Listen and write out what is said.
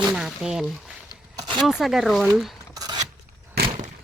Natin. Nang sa garon,